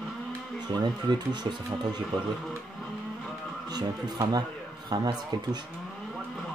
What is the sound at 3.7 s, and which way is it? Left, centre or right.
Speech, right.